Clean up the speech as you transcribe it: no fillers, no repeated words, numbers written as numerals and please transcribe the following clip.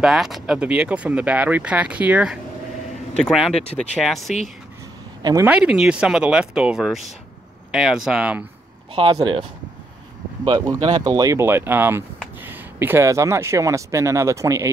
Back of the vehicle from the battery pack here to ground it to the chassis. And we might even use some of the leftovers as positive, but we're gonna have to label it because I'm not sure I want to spend another $28